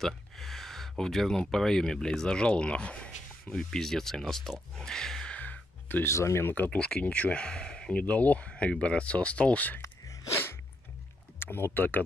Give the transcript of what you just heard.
В дверном проеме, блядь, зажало нахуй. Ну и пиздец и настал. То есть замена катушки ничего не дало, вибрация осталась. Но так.